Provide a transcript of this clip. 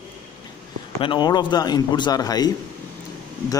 When all of the inputs are high, the